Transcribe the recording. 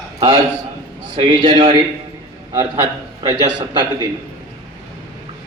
आज 26 जानेवारी अर्थात प्रजासत्ताक दिन.